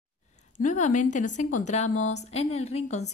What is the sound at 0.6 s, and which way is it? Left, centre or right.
A woman's voice, left.